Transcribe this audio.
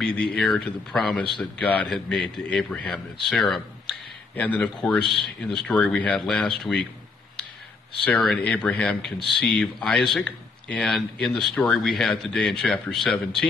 Be the heir to the promise that God had made to Abraham and Sarah. And then, of course, in the story we had last week, Sarah and Abraham conceive Isaac. And in the story we had today in chapter 17,